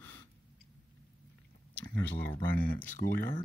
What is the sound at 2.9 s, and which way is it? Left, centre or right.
Speech, left.